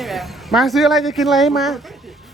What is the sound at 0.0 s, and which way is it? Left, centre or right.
Speech, centre.